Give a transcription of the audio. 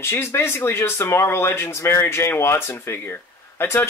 She's basically just the Marvel Legends Mary Jane Watson figure. I touched